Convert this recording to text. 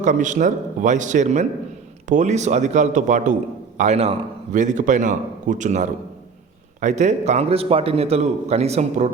Commissioner, vice chairman, police అధికారులతో పాటు ఆయన వేదికపైన కూర్చున్నారు. అయితే కాంగ్రెస్ పార్టీ నేతలు కనీసం.